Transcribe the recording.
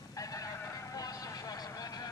And then our big monster trucks.